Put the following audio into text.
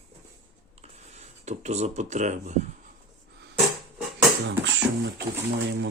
Тобто за потреби. Так, що ми тут маємо?